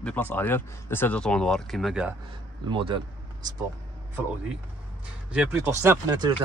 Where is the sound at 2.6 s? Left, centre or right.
Centre.